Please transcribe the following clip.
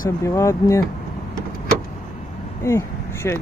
Sobie ładnie i siedzi.